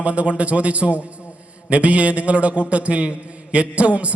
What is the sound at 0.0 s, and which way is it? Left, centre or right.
A man's voice, right.